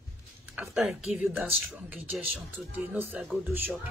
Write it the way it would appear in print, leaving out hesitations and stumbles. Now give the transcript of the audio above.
After I give you that strong injection today, no say I go do shopping.